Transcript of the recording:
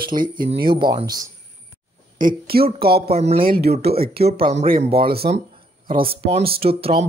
In newborns. Acute cor pulmonale due to acute pulmonary embolism responds to